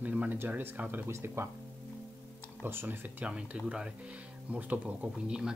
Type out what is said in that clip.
Nel maneggiare le scatole, queste qua possono effettivamente durare molto poco, quindi.